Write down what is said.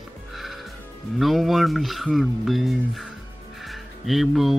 No one could be able.